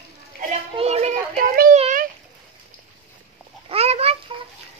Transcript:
अरे ये मेरा टॉमी है। अरे बहुत।